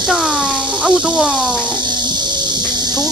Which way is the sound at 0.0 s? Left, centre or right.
Centre.